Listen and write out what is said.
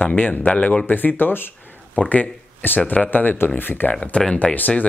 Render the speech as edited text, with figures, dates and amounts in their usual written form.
También darle golpecitos porque se trata de tonificar. 36 de